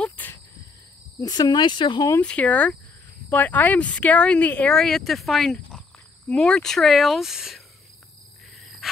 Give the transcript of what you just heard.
And some nicer homes here, but I am scouring the area to find more trails.